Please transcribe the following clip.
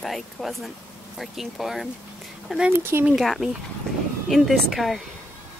Bike wasn't working for him. And then he came and got me in this car.